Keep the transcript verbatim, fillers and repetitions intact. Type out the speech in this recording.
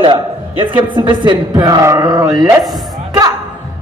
Jetzt gibt's ein bisschen Burleska.